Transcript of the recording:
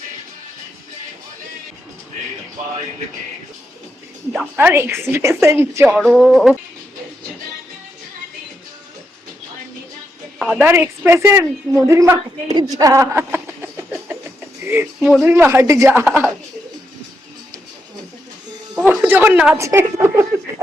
দাদার এক্সপ্রেশন চরম। দাদার এক্সপ্রেশন, মধুরিমা হাট যা, মধুরিমা হাট যা। ও যখন নাচে।